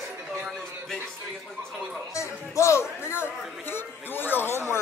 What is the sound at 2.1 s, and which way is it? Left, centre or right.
A man's voice, left.